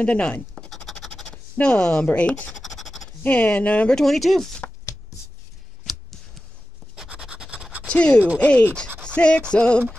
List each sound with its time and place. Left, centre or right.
0.0 s speech: centre
0.7 s scratch: centre
1.0 s speech: centre
2.6 s scratch: centre
3.3 s speech: left
3.9 s speech: centre
5.9 s a sound: centre
7.3 s scratch: centre
7.8 s speech: centre
9.5 s music: centre